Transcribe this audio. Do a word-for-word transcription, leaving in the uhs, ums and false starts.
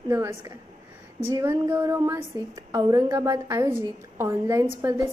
नमस्कार. जीवनगौरव मासिक औरंगाबाद आयोजित ऑनलाईन स्पर्धेसाठी.